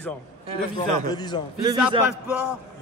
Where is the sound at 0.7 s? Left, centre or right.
Centre.